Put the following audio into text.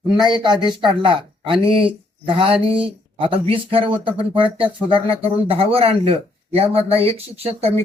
पुन्हा एक आदेश काढला आणि 10 आणि आता 20 खरं होतं, पण परत त्यात सुधारणा करून 10वर आणलं. यामधला एक शिक्षक कमी.